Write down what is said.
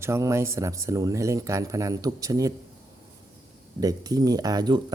ช่องไม่สนับสนุนให้เล่นการพนันทุกชนิด เด็กที่มีอายุ